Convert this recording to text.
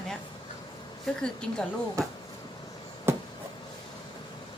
เนี้ย ก็คือกินกับลูกอะ